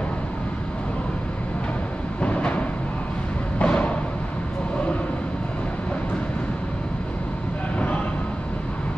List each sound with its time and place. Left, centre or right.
2.2 s music: left